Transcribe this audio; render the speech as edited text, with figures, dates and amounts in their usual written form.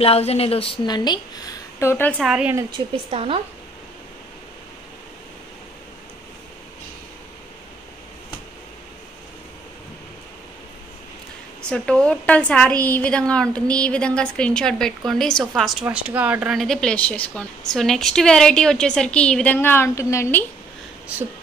Blouse అనేది వస్తుందండి. Total sari అనేది చూపిస్తాను. సో టోటల్ శారీ ఈ విధంగా ఉంటుంది. ఈ విధంగా స్క్రీన్ షాట్ పెట్టుకోండి. సో ఫాస్ట్గా ఆర్డర్ అనేది ప్లేస్ చేసుకోండి. So next variety వచ్చేసరికి ఈ విధంగా ఉంటుందండి.